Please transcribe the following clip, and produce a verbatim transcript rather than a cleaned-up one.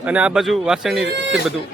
અને આ બાજુ વાસણની છે બધું.